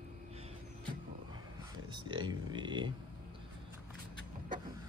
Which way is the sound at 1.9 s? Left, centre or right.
Centre.